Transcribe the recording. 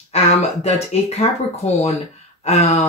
Dat a Capricorn.